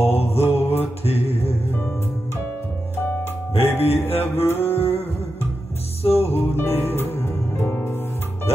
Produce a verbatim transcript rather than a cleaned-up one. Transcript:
Although a tear may be ever so near.